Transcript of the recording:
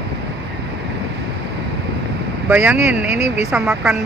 Bayangin ini bisa makan